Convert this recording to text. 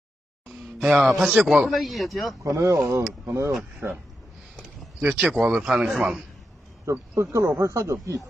哎呀，怕借光了。那眼睛。可能要是。要借光了，怕那个什么了。这不搁老婆啥叫逼？